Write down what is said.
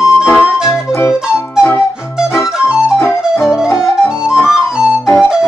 (no speech)